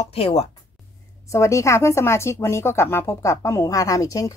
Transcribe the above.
ค็อกเทลอะ สวัสดีค่ะเพื่อนสมาชิกวันนี้ก็กลับมาพบกับป้าหมูพาทำอีกเช่นเค